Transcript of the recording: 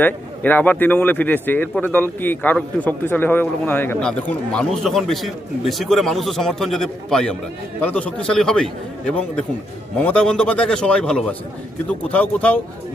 এরা আবার তৃণমূলে ফিরে এসেছে, এরপরে দল কি কারো একটু শক্তিশালী হবে বলে মনে হয় এখানে? না, দেখুন, মানুষ যখন বেশি বেশি করে মানুষের সমর্থন যদি পাই আমরা, তাহলে তো শক্তিশালী হবেই। এবং দেখুন, মমতা বন্দ্যোপাধ্যায়কে সবাই ভালোবাসে, কিন্তু কোথাও কোথাও